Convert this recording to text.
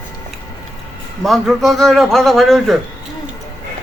মাংস তরকারিটা ফাটাফাটি হয়েছে।